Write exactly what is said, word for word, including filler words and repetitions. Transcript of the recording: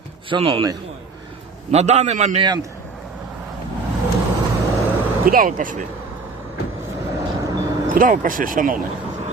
Шановний, на данный момент. Куда вы пошли? Куда вы пошли, шановний?